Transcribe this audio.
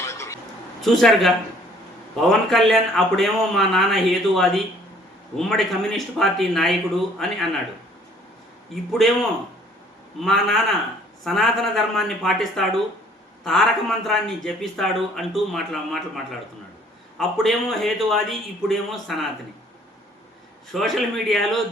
చూశారుగా, పవన్ కళ్యాణ్ అప్పుడేమో మా నాన్న హేతువాది, ఉమ్మడి కమ్యూనిస్ట్ పార్టీ నాయకుడు అని అన్నాడు. ఇప్పుడేమో మా నాన్న సనాతన ధర్మాన్ని పాటిస్తాడు, తారక మంత్రాన్ని జపిస్తాడు అంటూ మాటలు మాట్లాడుతున్నాడు. అప్పుడేమో హేతువాది, ఇప్పుడేమో సనాతని. సోషల్ మీడియాలో.